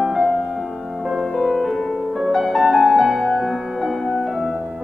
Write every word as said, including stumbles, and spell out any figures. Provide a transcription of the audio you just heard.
(no speech)